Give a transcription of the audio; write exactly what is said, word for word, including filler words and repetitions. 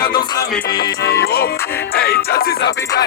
Jadą z nami. O, ej, tacy zabiegani.